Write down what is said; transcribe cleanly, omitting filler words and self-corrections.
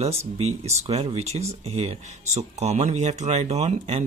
Plus b square, which is here. So common we have to write down, and